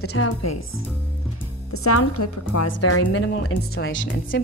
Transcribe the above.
The tailpiece. The Soundclip requires very minimal installation and